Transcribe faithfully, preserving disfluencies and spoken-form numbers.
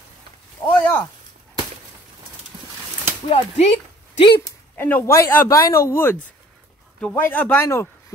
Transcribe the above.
Oh yeah. We are deep, deep in the white albino woods. The white albino.